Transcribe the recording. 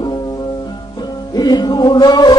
Y tú no.